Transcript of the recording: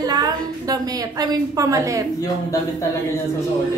Lang damit. I mean, pamalit. Yung damit talaga niya susuotin.